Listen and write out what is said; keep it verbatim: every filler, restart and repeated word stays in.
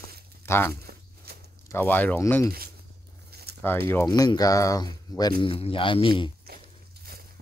ทาง ก็ไว้รองหนึ่ง ก็อีรองหนึ่งก็เว้นย้ายมี